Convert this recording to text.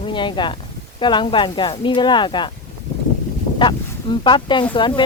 ผู้ใหญ่กะก็หลังบ้านกะมีเวลากะ ปรับแต่งสวนไป